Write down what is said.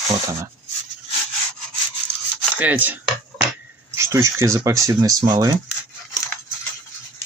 Вот она. 5 штучка из эпоксидной смолы.